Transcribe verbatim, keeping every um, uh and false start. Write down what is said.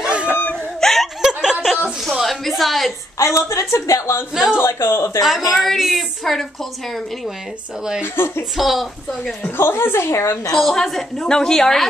I'm not jealous of Cole. And besides, I love that it took that long for No, them to let go of their I'm hands. Already part of Cole's harem anyway, so like, it's all it's all good. Cole has a harem now. Cole has it. No, Cole No, he already